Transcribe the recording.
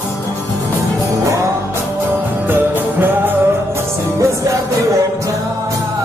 What the crowd sing wis dadi wong.